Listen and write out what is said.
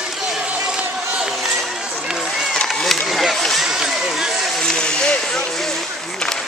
Is an 8, and then the only we have.